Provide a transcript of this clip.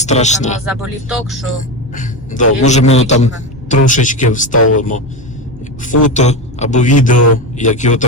Страшне. Заболів так, що Да, може, ми там трошечки вставимо фото або відео, як його там.